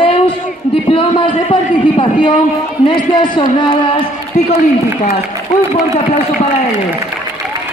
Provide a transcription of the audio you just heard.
Seus diplomas de participación nestas xornadas picolímpicas. Un forte aplauso para eles.